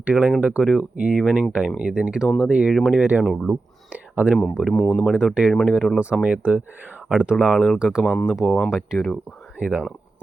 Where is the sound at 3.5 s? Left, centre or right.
Right.